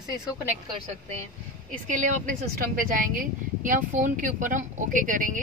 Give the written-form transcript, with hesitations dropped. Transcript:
से इसको कनेक्ट कर सकते हैं। इसके लिए हम अपने सिस्टम पे जाएंगे या फ़ोन के ऊपर हम ओके करेंगे।